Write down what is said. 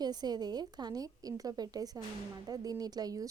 చేసేది కానీ ఇంట్లో పెట్టేసామన్నమాట. దీన్ని ఇట్లా యూజ్.